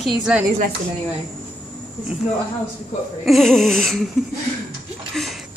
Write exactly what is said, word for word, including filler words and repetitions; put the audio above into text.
He's learned his lesson anyway. This is not a house for cockroaches.